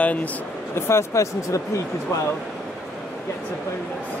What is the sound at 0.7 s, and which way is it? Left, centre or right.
Speech, left.